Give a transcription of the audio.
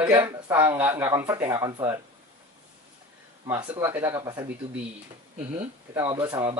Tapi kan setelah nggak convert ya nggak convert. Masuklah kita ke pasar B2B. Kita ngobrol sama